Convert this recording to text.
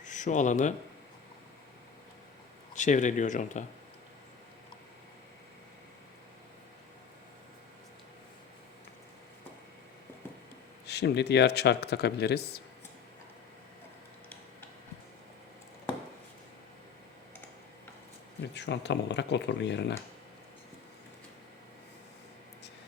Şu alanı çevreliyor conta. Şimdi diğer çarkı takabiliriz. Evet, şu an tam olarak oturdu yerine.